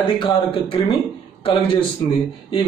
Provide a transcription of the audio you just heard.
వ్యాధికారక క్రిమి కలుగజేస్తుంది. ఈ